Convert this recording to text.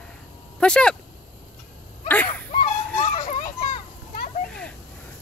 Push up. Stop.